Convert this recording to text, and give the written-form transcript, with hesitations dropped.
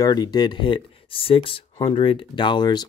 Already did hit $600.